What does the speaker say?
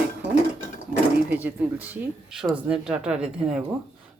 দেখুন বড়ি ভেজে তুলছি। সজনের ডাঁটা রেঁধে নেব।